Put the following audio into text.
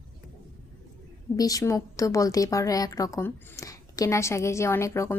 বিষমুক্ত বলতেই পারো একরকম। কেনা শাকে যে অনেক রকম।